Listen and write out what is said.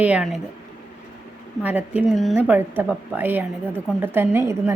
മരത്തിൽ നിന്ന് പഴുത്ത പപ്പായയാണിത്. അതുകൊണ്ട് തന്നെ ഇത്.